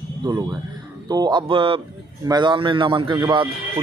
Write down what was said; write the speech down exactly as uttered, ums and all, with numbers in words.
दो लोग हैं। तो अब मैदान में नामांकन के बाद।